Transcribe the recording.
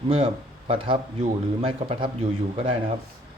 เมื่อประทับอยู่หรือไม่ก็ประทับอยู่อยู่ก็ได้นะครับ